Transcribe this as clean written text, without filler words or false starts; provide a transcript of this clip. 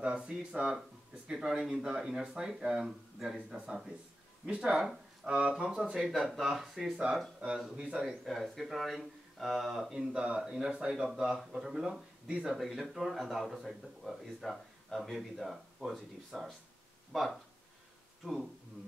The seeds are scattering in the inner side and there is the surface. Mr. Thomson said that the seeds are which are scattering in the inner side of the watermelon, these are the electron, and the outer side is the maybe the positive charge. But to